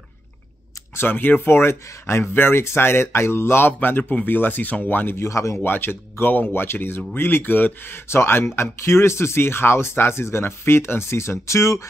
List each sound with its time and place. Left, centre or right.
0.9 s speech: left
5.6 s speech: left